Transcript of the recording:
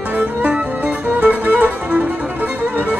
(no speech)